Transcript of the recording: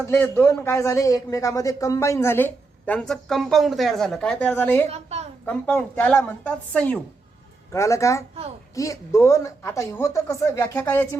मधले दोन काय झाले? एकमेकामध्ये कंबाईन झाले, त्यांचं कंपाऊंड तयार झालं. काय तयार झालं हे? कंपाऊंड. कंपाऊंड. त्याला म्हणतात संयुग. कळालं का? हो. की दोन, आता हे होतं कसं, व्याख्या काय याची?